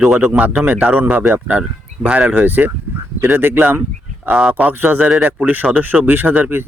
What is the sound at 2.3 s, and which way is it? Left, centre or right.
Speech, right.